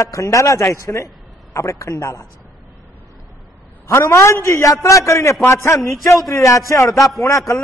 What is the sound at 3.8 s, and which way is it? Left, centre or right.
A man's voice, left.